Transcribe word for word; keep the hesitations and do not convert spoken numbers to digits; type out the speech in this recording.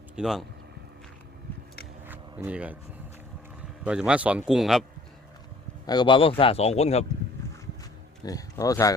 พี่น้อง วันนี้ก็ เราจะมาสอนกุ้งครับ ไอ้กับบาวซาสองคนครับ นี่บาวซา。